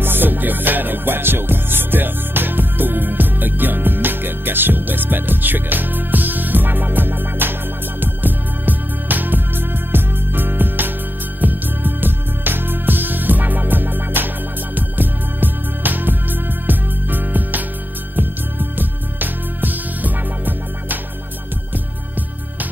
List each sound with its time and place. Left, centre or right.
0.0 s music: right